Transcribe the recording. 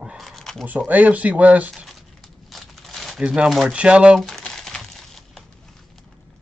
So AFC West is now Marcello.